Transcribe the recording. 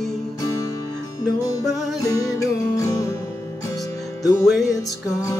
Nobody knows the way it's gonna.